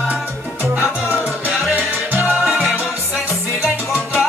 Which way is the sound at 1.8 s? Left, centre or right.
Right.